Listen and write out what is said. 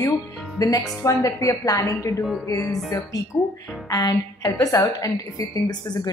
The next one that we are planning to do is Piku, and help us out. And if you think this was a good